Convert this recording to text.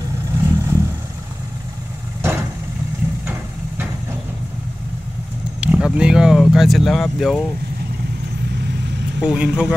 ครับนี่ก็ใกล้เสร็จแล้วครับเดี๋ยว ปูหินคลุก